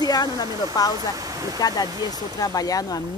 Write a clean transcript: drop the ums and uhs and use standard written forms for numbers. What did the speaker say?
Anos na menopausa e cada dia estou trabalhando a